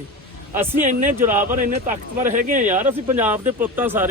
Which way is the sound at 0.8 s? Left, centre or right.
Right.